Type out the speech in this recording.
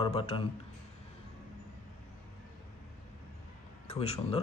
Button খুবই সুন্দর।